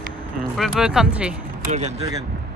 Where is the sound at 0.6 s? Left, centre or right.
Centre.